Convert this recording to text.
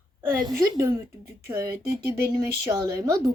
Öyle bir şey demedim bir kere. Dedi benim eşyalarıma.